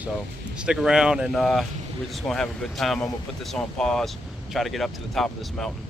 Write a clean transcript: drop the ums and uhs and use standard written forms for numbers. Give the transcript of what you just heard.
So stick around, and we're just going to have a good time. I'm going to put this on pause, try to get up to the top of this mountain.